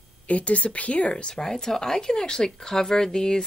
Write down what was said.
It disappears, right? So I can actually cover these.